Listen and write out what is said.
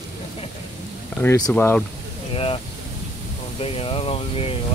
I think it's too loud. Yeah. I'm thinking, I don't know if it's any.